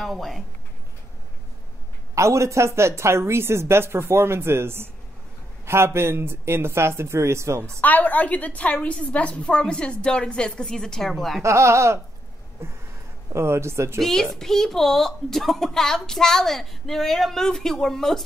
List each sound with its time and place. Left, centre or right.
0.0 s a woman's voice: centre
2.1 s speech: right
7.8 s a woman's voice: left; by 11.4 s centre
11.4 s speech: right
13.3 s speech: right
13.9 s a woman's voice: centre